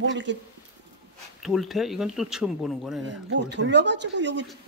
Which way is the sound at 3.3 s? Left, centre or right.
Right.